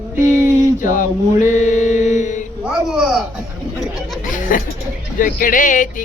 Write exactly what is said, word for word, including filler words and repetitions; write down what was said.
तिच्यामुळे. वा बुवा. जिकडे.